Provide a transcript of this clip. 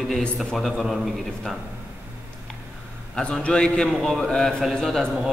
استفاده قرار می گرفتن. از آنجایی که فلزات از.